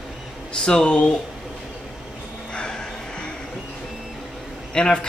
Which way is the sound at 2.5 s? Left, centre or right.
Centre.